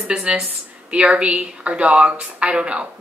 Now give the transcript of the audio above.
Business, the RV, our dogs, I don't know.